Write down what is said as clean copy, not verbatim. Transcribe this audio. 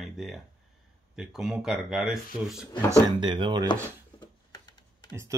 Idea de cómo cargar estos encendedores.